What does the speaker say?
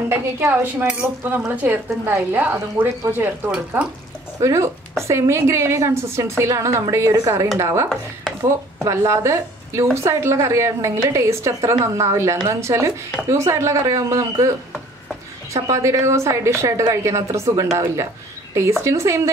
വെണ്ടയ്ക്കയ്ക്ക് ആവശ്യമായിട്ടുള്ള ഉപ്പ് നമ്മൾ ചേർത്തിട്ടുണ്ടായില്ല, അതും കൂടി ഇപ്പോൾ ചേർത്ത് കൊടുക്കാം. ഒരു സെമി ഗ്രേവി കൺസിസ്റ്റൻസിയിലാണ് നമ്മുടെ ഈ ഒരു കറി ഉണ്ടാവുക. അപ്പോൾ വല്ലാതെ ലൂസായിട്ടുള്ള കറിയായിട്ടുണ്ടെങ്കിൽ ടേസ്റ്റ് അത്ര നന്നാവില്ല. എന്താണെന്ന് വെച്ചാൽ ലൂസായിട്ടുള്ള കറിയാകുമ്പോൾ നമുക്ക് ചപ്പാത്തിയുടെ സൈഡ് ഡിഷായിട്ട് കഴിക്കാൻ അത്ര സുഖം ഉണ്ടാവില്ല. ടേസ്റ്റിന് സെയിം.